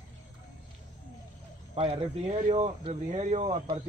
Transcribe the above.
Vaya, refrigerio, refrigerio a partir.